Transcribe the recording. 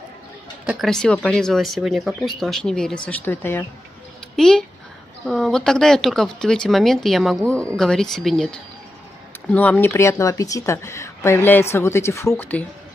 Так красиво порезала сегодня капусту, аж не верится, что это я. И вот тогда я только в эти моменты я могу говорить себе нет. Ну а мне приятного аппетита. Появляются вот эти фрукты.